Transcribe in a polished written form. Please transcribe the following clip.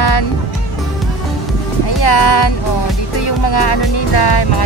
Ayan, oh, dito yung mga ano nila, mga